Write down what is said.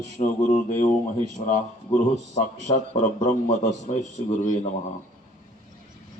विष्णू गुरुर्देव महेश्वरा, गुरुः साक्षात परब्रह्म तस्मै श्री गुरुवे नमः.